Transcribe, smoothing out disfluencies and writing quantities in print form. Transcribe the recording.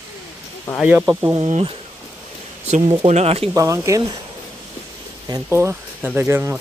Ayaw pa pong sumuko ng aking pamangkin. Ayan po, talagang.